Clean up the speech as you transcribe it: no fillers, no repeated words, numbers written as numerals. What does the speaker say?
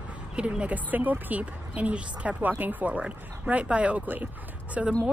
He didn't make a single peep, and he just kept walking forward, right by Oaklee. So the more